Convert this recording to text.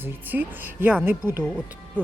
Позицій. Я не буду от.